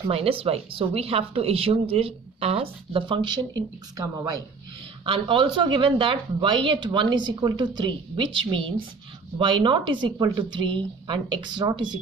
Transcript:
Minus y. So we have to assume this as the function in x comma y. And also given that y at 1 is equal to 3, which means y naught is equal to 3 and x naught is